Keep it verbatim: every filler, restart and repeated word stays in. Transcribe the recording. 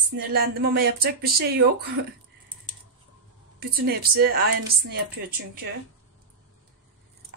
Sinirlendim ama yapacak bir şey yok. Bütün hepsi aynısını yapıyor çünkü.